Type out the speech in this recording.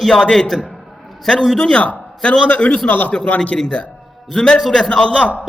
İade ettin. Sen uyudun ya, sen o anda ölüsün Allah diyor Kur'an-ı Kerim'de. Zümer suresinde Allah.